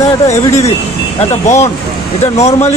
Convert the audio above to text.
একটা এফিডেভিট, একটা বন্ড, এটা নর্মালি।